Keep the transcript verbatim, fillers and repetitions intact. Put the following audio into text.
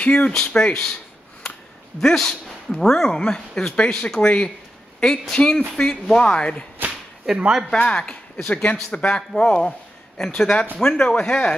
Huge space. This room is basically eighteen feet wide, and my back is against the back wall, and to that window ahead.